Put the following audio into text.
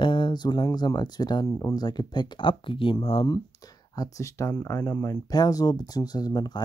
So langsam, als wir dann unser Gepäck abgegeben haben, hat sich dann einer mein Perso bzw. mein